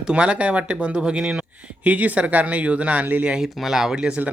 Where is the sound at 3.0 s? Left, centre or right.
Right.